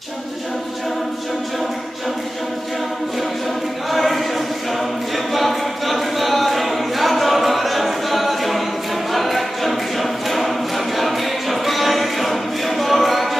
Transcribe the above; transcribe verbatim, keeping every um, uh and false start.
Jump, jump, jump, jump, jump, jump, jump, jump, jump, jump, jump, jump. If I could touch your body, I know not everybody. I like jump, jump, jump, jump, jump, twice before I.